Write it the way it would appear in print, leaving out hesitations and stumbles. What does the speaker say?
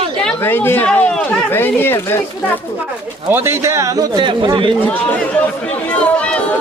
Ви ні, ви ні, ви. От йде, а ну тихо, дивіться.